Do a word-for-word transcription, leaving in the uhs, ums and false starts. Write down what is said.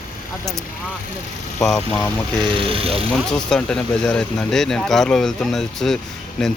పాప మా అమ్మకి, అమ్మని చూస్తా ఉంటేనే బేజారవుతుందండి. నేను కారులో వెళ్తున్నది చూ నేను.